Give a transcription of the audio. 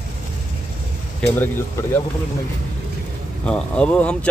कैमरे की जरूरत पड़ेगी आपको पकड़ने की। हाँ, अब हम।